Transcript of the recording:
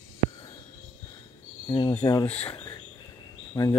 Ini masih harus manjat.